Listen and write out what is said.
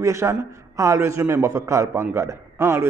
Always remember fi call pon God. Always.